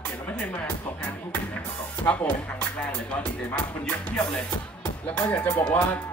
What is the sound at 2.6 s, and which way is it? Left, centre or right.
Music, left.